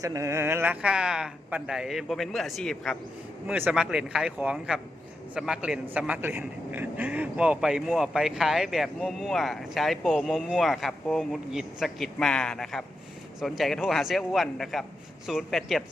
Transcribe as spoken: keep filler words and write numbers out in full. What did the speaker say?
เสนอราคาปันใดบ่เป็นมืออาชีพครับมือสมัครเล่นขายของครับ สมัครเล่นสมัครเล่น ว่าไปมั่วไปขายแบบมั่วๆใช้โปรมั่วๆครับโปรหงุดหงิดสะกิดมานะครับ สนใจก็โทรหาเสียอ้วนนะครับ ศูนย์ แปด เจ็ด